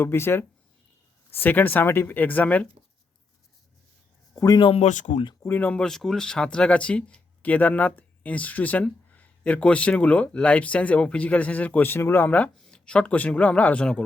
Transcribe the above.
24-এর second summative এক্সামের 20 নম্বর school Santragachi Kedarnath institution এর কোয়েশ্চেনগুলো, life science এবং ফিজিক্যাল সায়েন্সের কোয়েশ্চেনগুলো আমরা, শর্ট কোয়েশ্চেনগুলো আমরা আলোচনা করব।